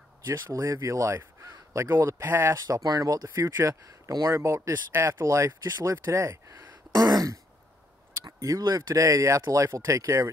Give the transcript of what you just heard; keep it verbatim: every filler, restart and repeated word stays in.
Just live your life. Let go of the past. Stop worrying about the future. Don't worry about this afterlife. Just live today. You live today, the afterlife will take care of it.